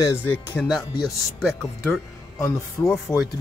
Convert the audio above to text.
Says there cannot be a speck of dirt on the floor for it to